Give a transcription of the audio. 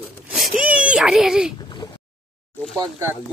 Ih, are, are.